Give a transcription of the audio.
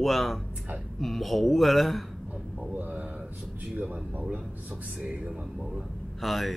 啊，係。唔好嘅咧？唔好啊，屬豬嘅咪唔好啦，屬蛇嘅咪唔好啦。係。